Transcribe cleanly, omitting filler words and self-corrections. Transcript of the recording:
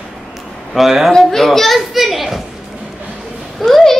Right, yeah? The video is finished.